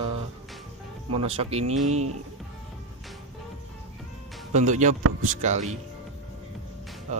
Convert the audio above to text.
Monoshock ini bentuknya bagus sekali.